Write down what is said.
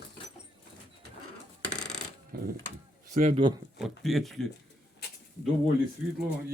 Все до от печки доволі світло.